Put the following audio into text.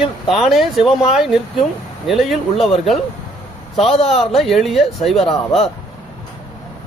தானே சிவமாய் நிற்கும் நிலையில் உள்ளவர்கள் சாதாரண எளிய சைவராவார்.